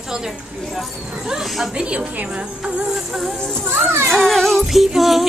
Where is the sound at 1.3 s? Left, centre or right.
Centre.